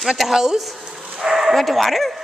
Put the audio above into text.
You want the hose? You want the water?